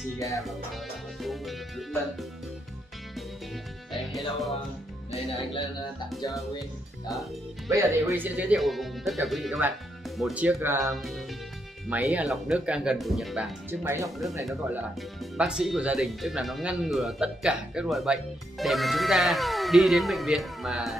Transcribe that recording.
Siga và chú Nguyễn Lân. Đây, hello, đây là anh Lân tặng cho Huy. Đó. Bây giờ thì Huy sẽ giới thiệu cùng tất cả quý vị các bạn một chiếc máy lọc nước Kangen của Nhật Bản. Chiếc máy lọc nước này nó gọi là bác sĩ của gia đình, tức là nó ngăn ngừa tất cả các loại bệnh để mà chúng ta đi đến bệnh viện mà.